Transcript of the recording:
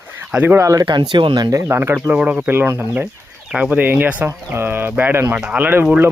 అది కూడా already conceive ఉందండి. దాని కడుపులో కూడా ఒక పిల్ల ఉంటుంది. కాకపోతే ఏం చేస్తాం, బ్యాడ్ అనమాట. ఆల్రెడీ ఊళ్ళో.